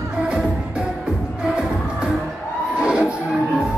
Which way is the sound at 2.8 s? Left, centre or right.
Centre.